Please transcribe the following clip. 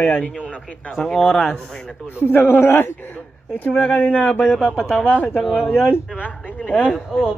Yan. Inyong nakita Isang oras. Kayo natulog. Isang oras? Simula kanina ba napapatawa? Isang oras yan? Diba? Naintindihan Eh? niyo? Oo.